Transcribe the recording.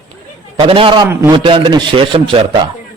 16-ാം നൂറ്റാണ്ടിന് ശേഷം ചേർത്ത